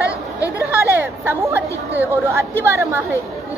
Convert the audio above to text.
எதிர்கால சமூகத்திற்கு ஒரு அத்திவாரமாக.